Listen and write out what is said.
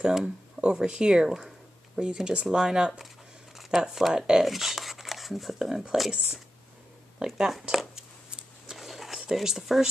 Them over here where you can just line up that flat edge and put them in place like that. So there's the first.